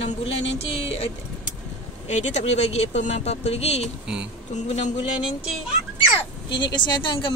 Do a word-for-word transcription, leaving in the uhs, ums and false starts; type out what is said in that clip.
Enam bulan nanti eh dia tak boleh bagi appointment apa-apa lagi. Hmm. Tunggu enam bulan nanti klinik kesihatan akan.